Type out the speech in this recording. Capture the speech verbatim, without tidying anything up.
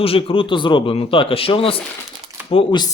Дуже круто зроблено. Так, а що в нас по ось